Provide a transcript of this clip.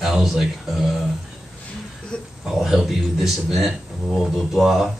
Al's like, I'll help you with this event, blah, blah, blah.